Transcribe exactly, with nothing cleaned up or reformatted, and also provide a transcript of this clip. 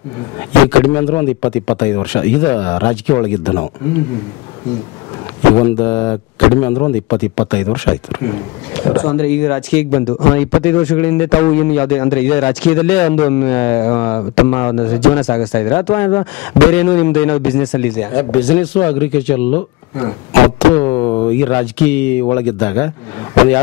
ಈಗ ಕಡಿಮೆ ಅಂದ್ರೆ ಒಂದು ಇಪ್ಪತ್ತು ಇಪ್ಪತ್ತೈದು ವರ್ಷ ಇದು ರಾಜಕೀಯ ಒಳಗಿದ್ದು ನಾವು. ಈಗ ಒಂದು ಕಡಿಮೆ ಅಂದ್ರೆ ಒಂದು ಇಪ್ಪತ್ತು ಇಪ್ಪತ್ತೈದು ವರ್ಷ ಆಯ್ತು. ಸೊ ಅಂದ್ರೆ ಈಗ ರಾಜಕೀಯಕ್ಕೆ ಬಂದು ಆ, ಇಪ್ಪತ್ತೈದು ವರ್ಷಗಳ ಹಿಂದೆ ತಾವು ಏನು ಯಾವುದೇ ಅಂದ್ರೆ ಇದೇ ರಾಜಕೀಯದಲ್ಲೇ ಒಂದು ಮ್, ಆ, ತಮ್ಮ ಒಂದು ಜೀವನ ಸಾಗಿಸ್ತಾ ಇದ್ದೀರಾ ಅಥವಾ ಬೇರೆ ಏನು ನಿಮ್ದು ಏನೋ ಬಿಸ್ನೆಸ್ ಅಲ್ಲಿ ಇದೆಯಾ? ಬಿಸ್ನೆಸ್ಸು, ಅಗ್ರಿಕಲ್ಚರ್ಲು ಮತ್ತು ಈ ರಾಜಕೀಯ ಒಳಗಿದ್ದಾಗ ಒಂದು.